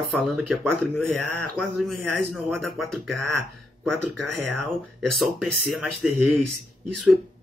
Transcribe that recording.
Falando que é R$ 4.000, R$ 4.000 não roda 4K, 4K real é só o PC Master Race. Isso é.